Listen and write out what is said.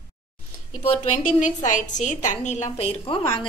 இப்போ ஒரு 20 மினிட்ஸ் ஆயிடுச்சு, தண்ணியெலாம் போயிருக்கும். வாங்க.